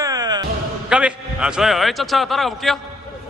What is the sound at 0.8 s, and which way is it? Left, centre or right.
A man's voice, centre.